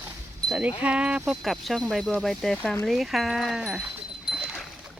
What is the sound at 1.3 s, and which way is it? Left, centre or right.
Speech, centre.